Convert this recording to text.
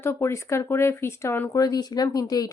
তো পরিষ্কার করে ফ্রিজটা অন করে দিয়েছিলাম, কিন্তু এই।